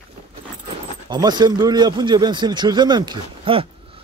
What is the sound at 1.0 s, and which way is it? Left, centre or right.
A man's voice, centre.